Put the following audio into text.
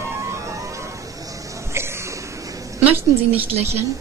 Möchten Sie nicht lächeln?